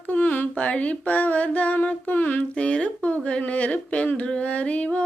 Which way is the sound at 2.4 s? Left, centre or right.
Left.